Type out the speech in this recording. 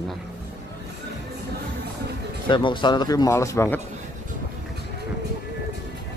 Saya mau ke sana tapi males banget.